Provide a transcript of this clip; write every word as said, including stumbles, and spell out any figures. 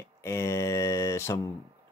uh, some.